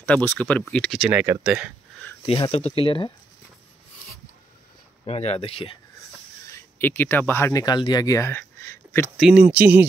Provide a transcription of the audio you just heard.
तब उसके ऊपर ईंट की चिनाई करते हैं। तो यहाँ तक तो क्लियर है। यहाँ जरा देखिए, एक ईंटा बाहर निकाल दिया गया है, फिर 3 इंची ही।